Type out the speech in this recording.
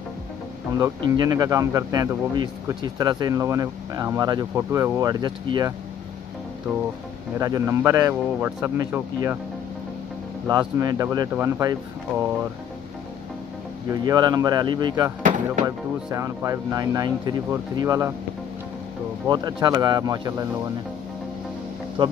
हम लोग इंजन का काम करते हैं, तो वो भी कुछ इस तरह से इन लोगों ने हमारा जो फ़ोटो है वो एडजस्ट किया। तो मेरा जो नंबर है वो व्हाट्सएप में शो किया, लास्ट में 8815, और जो ये वाला नंबर है अली भाई का 0527599343 वाला। तो बहुत अच्छा लगा है माशाल्लाह इन लोगों ने। तो।